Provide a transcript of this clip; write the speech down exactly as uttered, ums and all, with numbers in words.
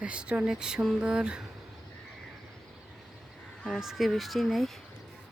আকাশটা অনেক সুন্দর, আর আজকে বৃষ্টি নেই।